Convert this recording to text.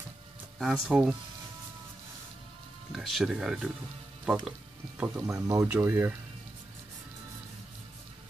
Asshole. I got shit I gotta do to fuck up my mojo here.